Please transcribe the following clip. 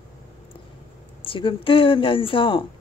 지금 뜨면서.